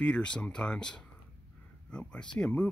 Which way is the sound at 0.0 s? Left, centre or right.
Centre.